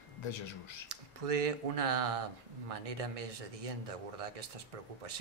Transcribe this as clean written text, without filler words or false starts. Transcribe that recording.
De Jesús. Poder una manera més adient d'abordar aquestes preocupacions.